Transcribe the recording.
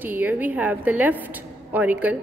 Here we have the left auricle.